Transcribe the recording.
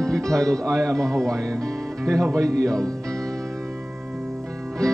Simply titled I Am a Hawaiian, He Hawaiʻi Au.